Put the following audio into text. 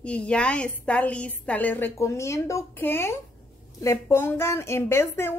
Y ya está lista. Les recomiendo que le pongan, en vez de